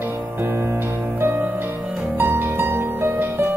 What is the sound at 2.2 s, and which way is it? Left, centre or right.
Harp, right.